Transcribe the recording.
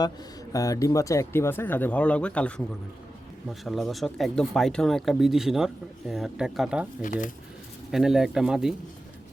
ডিম বাচ্চা অ্যাক্টিভ আছে, যাদের ভালো লাগবে কালেকশন করবেন। মাশাআল্লাহ দর্শক, একদম পাইথন একটা বিদেশি নর, ট্যাগ কাটা, এই যে প্যানেলে একটা মাদি।